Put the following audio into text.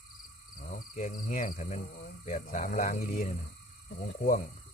เอาเก่งแห้งคันแม่น 83 ล่างอีหลีนี่นะ วงข่วง